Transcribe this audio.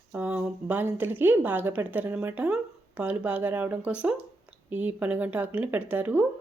బాలింతలకి బాగా పెడతారనమాట. పాలు బాగా రావడం కోసం ఈ పనగంటి ఆకులను పెడతారు.